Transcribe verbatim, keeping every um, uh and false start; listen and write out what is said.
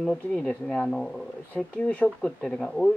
後にですね、あの石油ショックっていうのがオイ